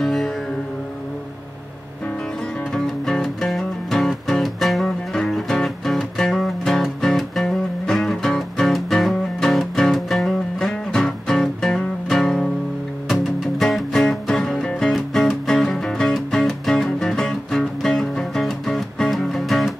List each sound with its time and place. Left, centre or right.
0.0 s music: centre
2.7 s music: centre